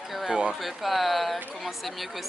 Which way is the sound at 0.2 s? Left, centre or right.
Centre.